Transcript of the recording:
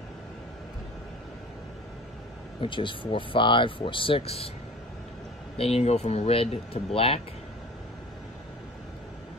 Which is 4, 5, 4, 6. Then you can go from red to black.